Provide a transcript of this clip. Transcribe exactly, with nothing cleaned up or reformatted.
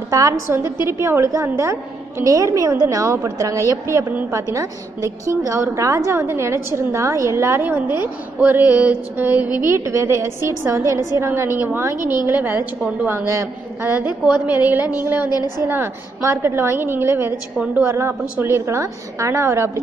Parents வந்து திருப்பி அவளுக்கு அந்த நேர்மையை வந்து ஞாபகப்படுத்துகிறாங்க. எப்படி அப்படின்னு பார்த்தீங்கன்னா, இந்த கிங், அவர் ராஜா வந்து நினச்சிருந்தா எல்லாரையும் வந்து ஒரு வீட்டு விதை சீட்ஸை வந்து என்ன செய்கிறாங்க, நீங்கள் வாங்கி நீங்களே விதைச்சி கொண்டு வாங்க, அதாவது கோதுமை விதைகளை நீங்களே வந்து என்ன செய்யலாம், மார்க்கெட்டில் வாங்கி நீங்களே விதைச்சி கொண்டு வரலாம் அப்படின்னு சொல்லியிருக்கலாம். ஆனால் அவர் அப்படி.